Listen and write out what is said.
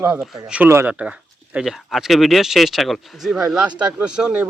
16,000 টাকা। 16,000 টাকা। এই যে আজকে ভিডিও শেষ ছাগল। জি ভাই, লাস্ট আকর্ষণ।